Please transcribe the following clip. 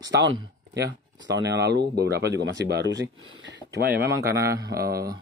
Setahun ya, setahun yang lalu, beberapa juga masih baru sih. Cuma ya memang karena